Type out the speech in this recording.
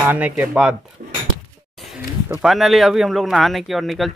आने के बाद। तो फाइनली अभी हम लोग नहाने की ओर निकल।